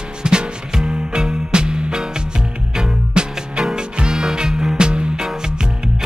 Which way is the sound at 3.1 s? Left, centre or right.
Right.